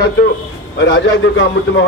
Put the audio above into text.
మరి ఆజాదీ కా అమృత.